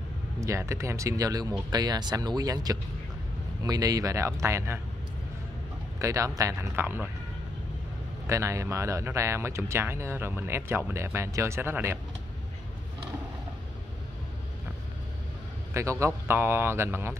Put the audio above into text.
Dạ, tiếp theo em xin giao lưu một cây sam núi dáng trực mini và đã ấm tàn ha. Cây đã ấm tàn thành phẩm rồi. Cây này mà đợi nó ra mấy chùm trái nữa rồi mình ép chậu mình để bàn chơi sẽ rất là đẹp. Cây có gốc to gần bằng ngón.